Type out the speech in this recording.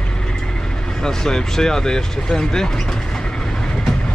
Teraz sobie przejadę jeszcze tędy.